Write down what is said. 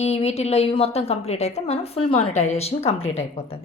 వీటిల్లో ఇవి మొత్తం కంప్లీట్ అయితే మనం full monetisation complete అయిపోతుంది.